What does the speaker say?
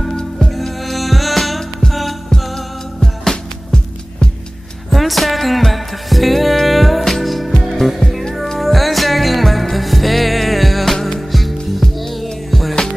I'm talking about the feels. I'm talking about the feels. What it